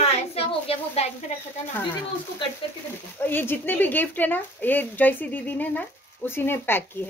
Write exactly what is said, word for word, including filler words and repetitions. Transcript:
ऐसा हो गया, वो बैग में रखा था ना। हाँ। दीदी, वो उसको कट करके दे। ये जितने भी गिफ्ट है ना, ये जैसी दीदी ने ना, उसी ने पैक की है।